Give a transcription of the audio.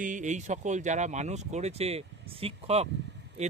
এই সকল যারা মানুষ করেছে শিক্ষক।